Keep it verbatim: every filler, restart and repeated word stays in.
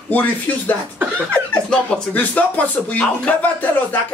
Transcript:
We refuse that. It's not possible. It's not possible. You will never tell us that.